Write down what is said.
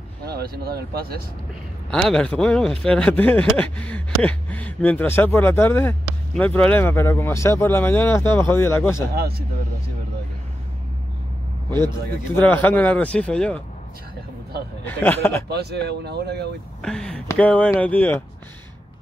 Bueno, a ver si nos dan el pase. Ah, pero bueno, espérate. Mientras sea por la tarde, no hay problema, pero como sea por la mañana, está más jodida la cosa. Ah, sí, de verdad, sí, es verdad. Pues yo estoy trabajando en Arrecife yo. Ya, putada. Es que aquí ponen los pases a una hora que voy. Qué bueno, tío.